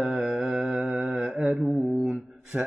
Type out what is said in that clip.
يتساءلون.